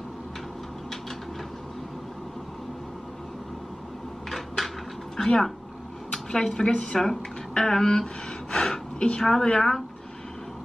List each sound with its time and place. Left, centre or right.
5.1 s speech: centre
7.0 s a woman's voice: centre